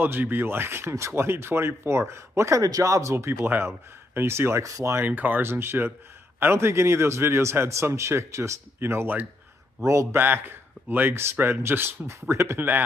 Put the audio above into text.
Be like in 2024? What kind of jobs will people have? And you see like flying cars and shit. I don't think any of those videos had some chick just, you know, like rolled back, legs spread and just ripping ass.